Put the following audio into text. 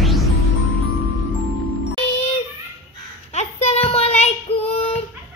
আসসালামু আলাইকুম।